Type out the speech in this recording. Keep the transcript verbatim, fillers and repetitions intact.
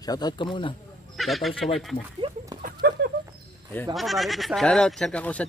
Shout out ka muna. Shout out sa wife mo. Ayan. Baka bakit sa Shout out Sir Kako sa.